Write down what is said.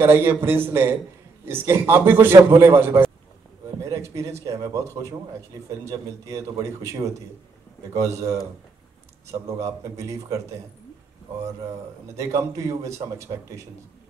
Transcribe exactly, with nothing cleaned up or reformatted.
कराई है प्रिंस ने इसके। आप भी कुछ शब्द बोले वाजिद भाई। मेरा एक्सपीरियंस क्या है, मैं बहुत खुश हूँ। एक्चुअली फिल्म जब मिलती है तो बड़ी खुशी होती है, because uh, सब लोग आप में बिलीव करते हैं और they come to you with some expectations.